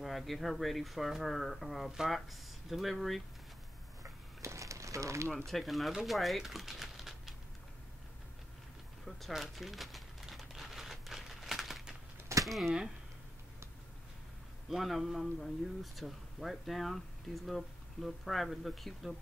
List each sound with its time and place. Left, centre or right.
0.0 s speech: centre
4.0 s a sound: right
5.5 s speech: centre
9.3 s crumpling: centre
12.4 s speech: centre
14.7 s speech: centre